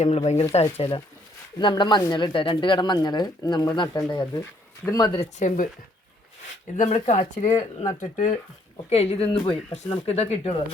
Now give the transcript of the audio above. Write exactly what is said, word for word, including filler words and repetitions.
നമ്മൾ ഭയങ്കര താഴ്ചയിലാണ്. ഇത് നമ്മുടെ മഞ്ഞൾ ഇട്ട രണ്ട് കട മഞ്ഞൾ നമ്മൾ നട്ടിട്ടുണ്ടായി. അത് ഇത് മധുരച്ചേമ്പ്. ഇത് നമ്മൾ കാച്ചിൽ നട്ടിട്ട് ഒക്കെ എലി തിന്ന് പോയി. പക്ഷെ നമുക്ക് ഇതൊക്കെ കിട്ടുള്ളൂ.